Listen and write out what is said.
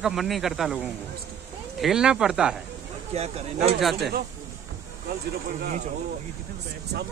का मन नहीं करता लोगों को, ठेलना पड़ता है। क्या करें, तब जाते हैं। कल 0 पॉइंट।